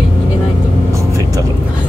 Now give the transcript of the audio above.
入れないと。入れたら。